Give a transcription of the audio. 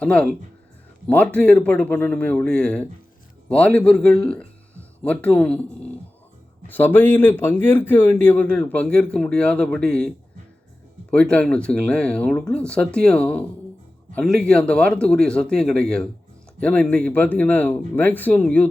ஆனால் மாற்று ஏற்பாடு பண்ணணுமே ஒழிய, வாலிபர்கள் மற்றும் சபையிலே பங்கேற்க வேண்டியவர்கள் பங்கேற்க முடியாதபடி போயிட்டாங்கன்னு வச்சுங்களேன், அவங்களுக்குள்ள சத்தியம் அன்றைக்கி அந்த வாரத்துக்குரிய சத்தியம் கிடைக்காது. ஏன்னா இன்றைக்கி பார்த்தீங்கன்னா மேக்ஸிமம் யூத்.